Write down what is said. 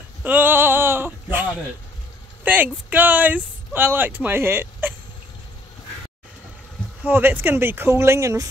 Oh. Got it. Thanks, guys. I liked my hat. Oh, that's going to be cooling and